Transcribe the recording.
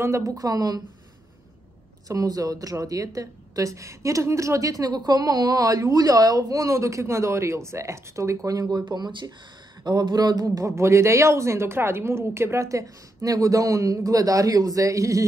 Onda bukvalno sam uzeo, držao dijete. To jest, nije čak ni držao dijete, nego kao malo, a ljulja, ovo ono, dok je gledao reelse. Eto, toliko o njegovoj pomoći. Ova bolje da ja uzem dok radim u ruke, brate, nego da on gleda reelse i